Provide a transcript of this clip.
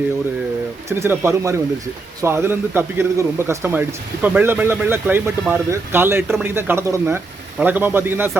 ஒரு சின்ன சின்ன பரு மாதிரி வந்துருச்சு. ஸோ அதுலேருந்து தப்பிக்கிறதுக்கு ரொம்ப கஷ்டமாயிடுச்சு. இப்போ மெல்ல மெல்ல மெல்ல கிளைமேட் மாறுது. காலைல 8:30 மணிக்கு தான் கடை திறந்தேன். வழக்கமாக பார்த்தீங்கன்னா.